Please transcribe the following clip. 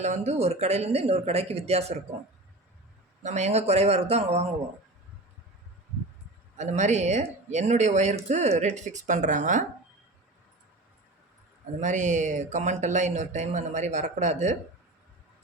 வந்து ஒரு கடையிலேருந்து இன்னொரு கடைக்கு வித்தியாசம் இருக்கும். நம்ம எங்கே குறைவாக இருக்குதோ அங்கே வாங்குவோம். அந்த மாதிரி என்னுடைய ஒயருக்கு ரேட் ஃபிக்ஸ் பண்ணுறாங்க. அந்த மாதிரி கமெண்ட்டெல்லாம் இன்னொரு டைம் அந்த மாதிரி வரக்கூடாது.